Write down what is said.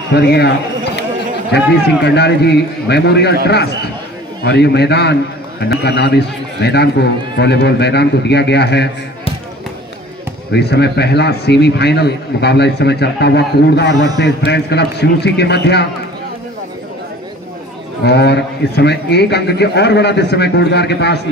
स्वर्गीय जगदीश सिंह कंडारी जी memorial trust और ये मैदान का नाम इस मैदान को, वॉलीबॉल मैदान को दिया गया है। तो इस समय पहला सेमीफाइनल मुकाबला इस समय चलता हुआ कोटद्वार versus friends club स्यूसी के मध्य, और इस समय एक अंक के और बढ़ा इस समय कोटद्वार के पास।